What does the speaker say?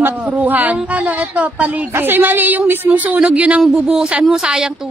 Maturuhan. Yung ano, ito, paligid. Kasi mali yung mismong sunog yun ang bubuhusan mo, sayang.